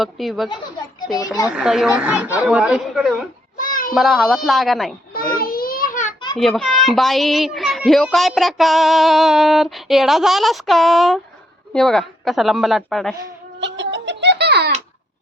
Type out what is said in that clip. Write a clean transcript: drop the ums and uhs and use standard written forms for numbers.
बघ, टीव्ही बघ, ते बघ, मस्त येऊन वरती. मला हवाच लागा नाही. ये बघ बाई, ह्यो काय प्रकार, एडा झालास का? हे बघा कसा लंबा लाट पडाय.